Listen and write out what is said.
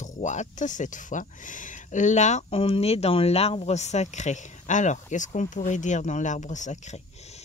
Droite cette fois. Là, on est dans l'arbre sacré. Alors, qu'est-ce qu'on pourrait dire dans l'arbre sacré?